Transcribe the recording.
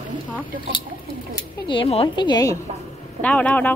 Hả? Cái gì vậy muội? Cái gì? Đâu đâu đâu?